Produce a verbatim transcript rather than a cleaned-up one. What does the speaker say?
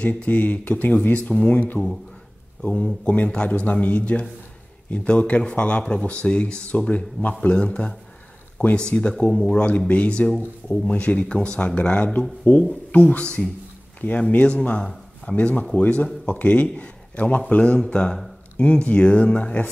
Gente que eu tenho visto muito um, comentários na mídia, então eu quero falar para vocês sobre uma planta conhecida como Holy Basil ou manjericão sagrado ou Tulsi, que é a mesma, a mesma coisa, ok? É uma planta indiana, é